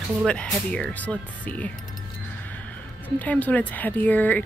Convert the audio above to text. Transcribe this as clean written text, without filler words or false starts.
A little bit heavier, so let's see. Sometimes when it's heavier, it